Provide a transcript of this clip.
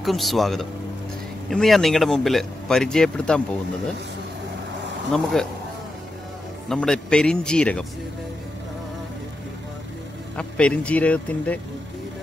സ്വാഗതം. ഇന്ന് ഞാൻ നിങ്ങളുടെ മുമ്പിൽ പരിചയപ്പെടുത്താൻ പോകുന്നത് നമുക്ക് നമ്മുടെ പെരിഞ്ചീരകം. ആ പെരിഞ്ചീരകത്തിന്റെ